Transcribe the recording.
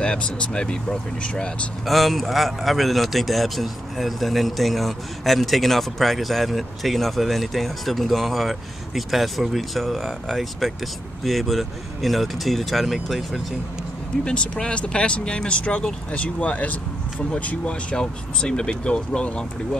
Absence maybe broken your strides? I really don't think the absence has done anything. I haven't taken off of practice. I haven't taken off of anything. I've still been going hard these past 4 weeks, so I expect to be able to, continue to try to make plays for the team. Have you been surprised the passing game has struggled? As from what you watched, y'all seem to be rolling along pretty well.